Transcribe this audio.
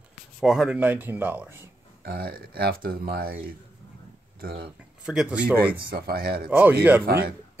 For $119. After the forget the story stuff I had. It's oh, you got.